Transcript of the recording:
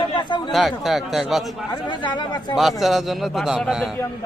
থাক থাক থাক, বাচ্চারার জন্য তো দাম। হ্যাঁ।